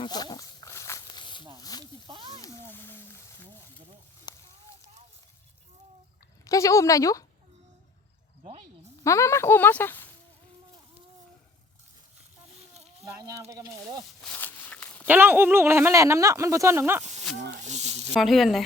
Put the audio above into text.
หนังไม่สิป้ายงัวมันน้อยกระโดด เจ้าสิอุ้มได้อยู่ ได้ มามามาอุ้มเอาซะ ลายางไปกับแม่เด้อ จะลองอุ้มลูกเลยให้มันแล่นน้ำเนาะมันบ่ซนดอกเนาะ พอเทือนเลย